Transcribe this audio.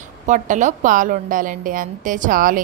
పొట్టలో పాలు ఉండాలండి, అంతే చాలు.